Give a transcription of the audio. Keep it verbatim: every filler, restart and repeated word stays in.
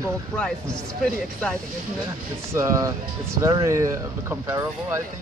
Gold prize. It's pretty exciting, isn't it? It's uh, it's very uh, comparable, I think.